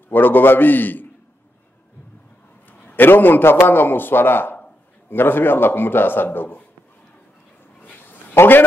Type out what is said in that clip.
Balogo babi. Era omuntu tavanga mu swala nga tasabye Allah kumutaasa ddogo. Ogenda.